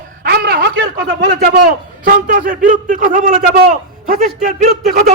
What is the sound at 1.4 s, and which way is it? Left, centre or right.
A man's voice, right.